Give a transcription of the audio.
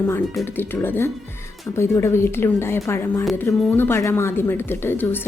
എടുത്തിട്ടുള്ളത്. അപ്പോൾ ഇതിവിടെ വീട്ടിലുണ്ടായ പഴമാണ്. എന്നിട്ടൊരു 3 പഴം ആദ്യം എടുത്തിട്ട് ജ്യൂസ്.